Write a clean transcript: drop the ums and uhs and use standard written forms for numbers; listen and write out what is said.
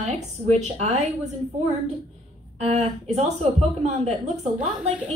Onix, which I was informed is also a Pokemon that looks a lot like